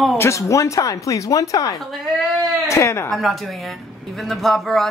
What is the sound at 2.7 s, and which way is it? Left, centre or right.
Speech, left.